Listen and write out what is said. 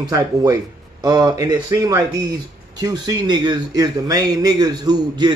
Type of way. And it seemed like these QC niggas is the main niggas who just